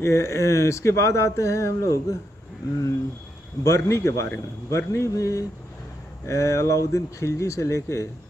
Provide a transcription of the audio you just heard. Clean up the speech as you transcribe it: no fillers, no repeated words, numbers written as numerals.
इसके बाद आते हैं हम लोग बरनी के बारे में। बरनी भी अलाउद्दीन खिलजी से लेके।